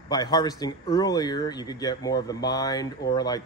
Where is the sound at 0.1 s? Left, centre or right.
Centre.